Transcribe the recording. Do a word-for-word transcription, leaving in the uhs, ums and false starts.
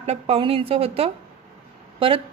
आपलं पाऊण इंच होतं. परत.